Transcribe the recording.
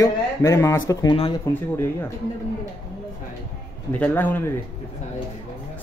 मेरे मांस का खून आ गया, खून से उड़ गया, निकल रहा है खून में भी।